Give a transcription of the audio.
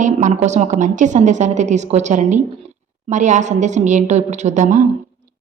మన కోసం ఒక మంచి సందేశాన్ని అయితే తీసుకొచ్చారండి. మరి ఆ సందేశం ఏంటో ఇప్పుడు చూద్దామా?